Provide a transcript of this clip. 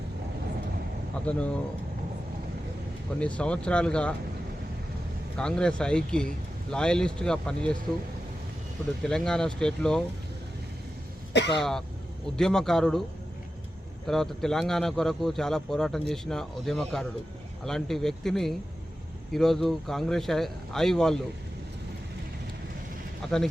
అతను కొన్ని సంవత్సరాలుగా కాంగ్రెస్ ఐకి లాయలిస్ట్గా పనిచేస్తూ ఇప్పుడు తెలంగాణ స్టేట్లో ఒక ఉద్యమకారుడు, తర్వాత తెలంగాణ కొరకు చాలా పోరాటం చేసిన ఉద్యమకారుడు. అలాంటి వ్యక్తిని ఈరోజు కాంగ్రెస్ ఐ వాళ్ళు అతనికి.